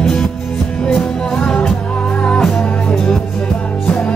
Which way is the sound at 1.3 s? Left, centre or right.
Left.